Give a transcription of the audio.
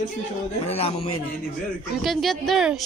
Malalaman mo yan eh. You can get there.